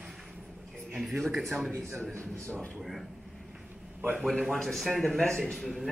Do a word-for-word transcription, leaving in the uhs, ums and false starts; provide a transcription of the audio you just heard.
And if you look at some of these others in the software, but when it wants to send a message to the